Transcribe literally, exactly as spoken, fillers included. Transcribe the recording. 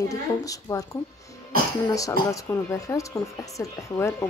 لكم، أخباركم؟ نتمنى ان شاء الله تكونوا بخير، تكونوا في أحسن الأحوال.